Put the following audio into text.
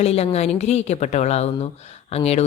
അങ്ങ് അനുഗ്രഹിക്കപ്പെട്ടവളാകുന്നു. അങ്ങയുടെ